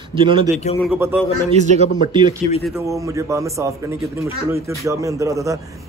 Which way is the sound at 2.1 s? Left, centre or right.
Centre.